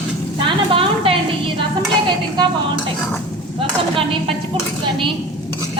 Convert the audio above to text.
చాలా బాగుంటాయండి. ఈ రసం లేకైతే ఇంకా బాగుంటాయి. రసం కానీ పచ్చి పులుసు కానీ.